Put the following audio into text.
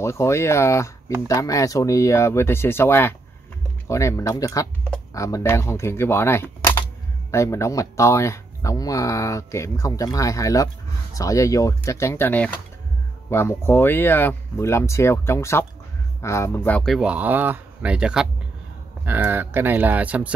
Mỗi khối pin 8A Sony VTC 6A. Khối này mình đóng cho khách. Mình đang hoàn thiện cái vỏ này. Đây mình đóng mạch to nha, đóng kẽm 0.2 hai lớp, xỏ dây vô chắc chắn cho anh em. Và một khối 15 cell chống sốc. Mình vào cái vỏ này cho khách. Cái này là Samsung.